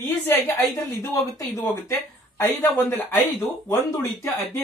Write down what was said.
ಈಸಿಯಾಗಿ 5ರಲ್ಲಿ ಇದು ಹೋಗುತ್ತೆ, ಇದು ಹೋಗುತ್ತೆ. 5 1 5, 1 ಉಳಿಯುತ್ತೆ. 15.